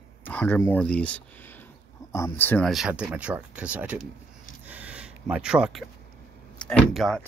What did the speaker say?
100 more of these soon. I just had to take my truck because I took my truck and got.